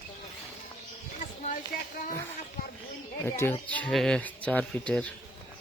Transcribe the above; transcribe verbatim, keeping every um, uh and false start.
এটি হচ্ছে চার ফিটের।